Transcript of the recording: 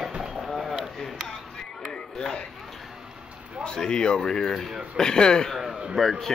See, he over here. Bert.